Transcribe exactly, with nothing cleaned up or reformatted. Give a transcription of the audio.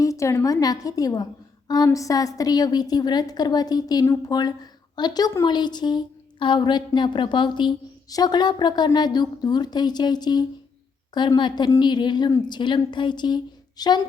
ચણમાં નાખી દેવા. આમ શાસ્ત્રીય વિધિ વ્રત કરવાથી તેનું ફળ અચૂક મળે છે. આ વ્રતના પ્રભાવથી સઘળા પ્રકારના દુઃખ દૂર થઈ જાય છે. ઘરમાં ધનની રેલમ છેલમ થાય છે. સંત.